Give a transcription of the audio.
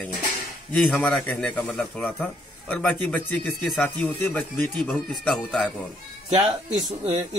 यही हमारा कहने का मतलब थोड़ा था। और बाकी बच्चे किसके साथी होते, बेटी बहू किसका होता है कौन। क्या इस